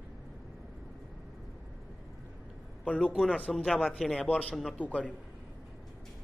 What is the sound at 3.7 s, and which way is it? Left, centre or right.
Speech, centre.